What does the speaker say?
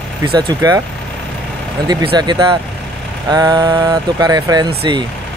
Bisa juga. Nanti bisa kita tukar referensi.